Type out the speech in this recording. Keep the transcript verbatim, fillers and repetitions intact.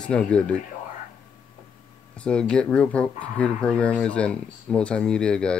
It's no good, dude. So get real pro computer programmers and multimedia guys.